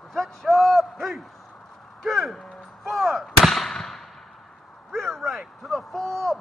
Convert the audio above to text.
Attention, peace! Give fire! Rear rank to the fore.